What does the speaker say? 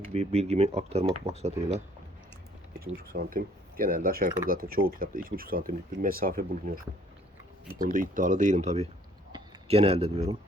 Bir bilgimi aktarmak maksadıyla 2,5 santim. Genelde aşağı yukarı zaten çoğu kitapta 2,5 santimlik bir mesafe bulunuyor. Bu konuda iddialı değilim tabi. Genelde diyorum.